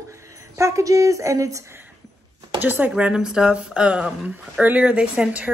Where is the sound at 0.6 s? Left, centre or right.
Right.